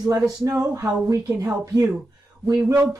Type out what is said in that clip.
Let us know how we can help you. We will.